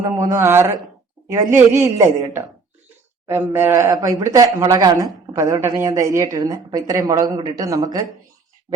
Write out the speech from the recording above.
3, 6. വലിയ എരിയില്ല ഇത് കേട്ടോ. അപ്പം ഇവിടുത്തെ മുളകാണ്. അപ്പം അതുകൊണ്ടാണ് ഞാൻ ധൈര്യമായിട്ടിരുന്നത്. അപ്പം ഇത്രയും മുളകും കൂടിയിട്ട് നമുക്ക്.